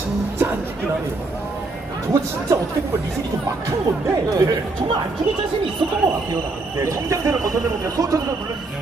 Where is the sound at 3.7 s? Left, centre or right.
Right.